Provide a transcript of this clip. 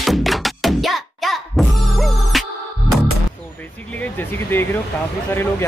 तो बेसिकली जैसे कि देख रहे हो काफ़ी सारे लोग।